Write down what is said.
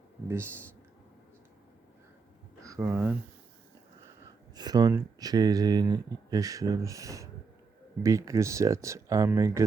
Biz şu an son çeyreğini yaşıyoruz. Big Reset, Armageddon.